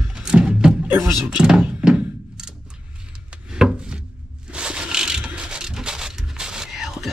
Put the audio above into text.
Ever so gently. Hell.